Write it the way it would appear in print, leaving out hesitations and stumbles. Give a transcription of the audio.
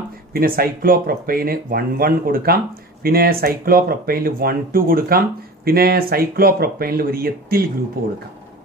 പിന്നെ സൈക്ലോ പ്രൊപ്പൈന് 1,1 കൊടുക്കാം, പിന്നെ സൈക്ലോ പ്രൊപ്പൈനിൽ 1,2 കൊടുക്കാം, പിന്നെ സൈക്ലോ പ്രൊപ്പൈനിൽ ഒരു എത്തിൽ ഗ്രൂപ്പ് കൊടുക്കാം.